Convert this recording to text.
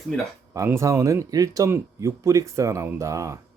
망상어는 1.6 Brix가 나온다.